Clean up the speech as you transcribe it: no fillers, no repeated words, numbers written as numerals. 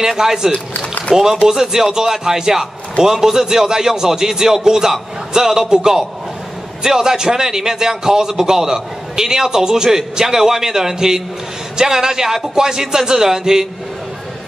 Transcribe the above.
天开始，我们不是只有坐在台下，我们不是只有在用手机，只有鼓掌，这个都不够。只有在圈内里面这样 call 是不够的，一定要走出去，讲给外面的人听，讲给那些还不关心政治的人听。